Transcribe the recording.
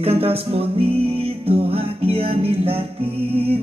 Cantas bonito aquí a mi ladito.